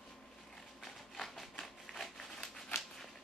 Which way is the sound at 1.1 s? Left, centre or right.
Centre.